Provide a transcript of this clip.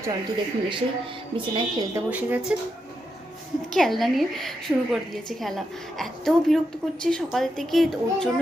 Jonty দেখুন এসেই বিছানায় খেলতে বসে গেছে, খেলনা নিয়ে শুরু করে দিয়েছে খেলা। এত বিরক্ত করছে সকাল থেকে, ওর জন্য।